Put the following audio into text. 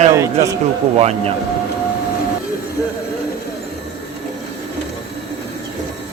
Для спілкування.